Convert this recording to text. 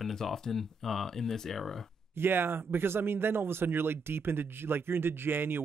As often in this era. Yeah, because I mean, then all of a sudden you're like deep into, like you're into January.